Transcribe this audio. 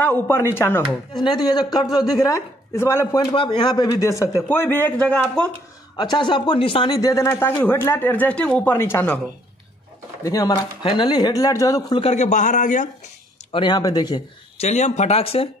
ऊपर नीचा ना हो। नहीं तो ये जो कट जो दिख रहा है इस वाले पॉइंट पर आप यहाँ पे भी दे सकते हैं। कोई भी एक जगह आपको अच्छा से आपको निशानी दे देना है ताकि हेडलाइट एडजस्टिंग ऊपर नीचा ना हो। देखिए हमारा फाइनली हेडलाइट जो है तो खुल करके बाहर आ गया। और यहाँ पे देखिए, चलिए हम फटाक से।